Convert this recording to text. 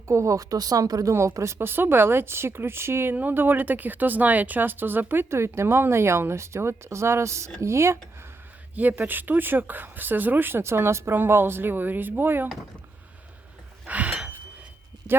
Кого хто сам придумав приспособи, але ці ключі, ну, доволі таки, хто знає, часто запитують, нема в наявності. От зараз є 5 штучок, все зручно. Це у нас промвал з лівою різьбою.